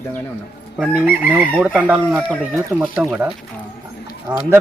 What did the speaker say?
సిద్ధంగానే ఉన్నాం. ఇప్పుడు మేము మూడు తండాలు ఉన్నటువంటి యూత్ మొత్తం కూడా అందరూ.